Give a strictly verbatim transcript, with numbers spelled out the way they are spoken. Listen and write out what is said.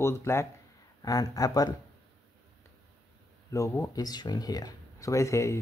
Goes black and Apple logo is showing here. So guys, here.